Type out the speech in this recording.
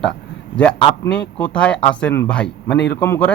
যে আপনি কোথায় আছেন ভাই, মানে এরকম করে।